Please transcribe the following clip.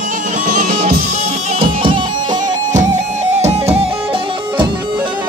(no speech)